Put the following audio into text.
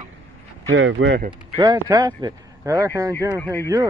Yeah, fantastic. You.